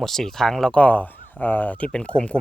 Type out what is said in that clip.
หมด 4 ครั้ง แล้วก็ ที่เป็นคลุม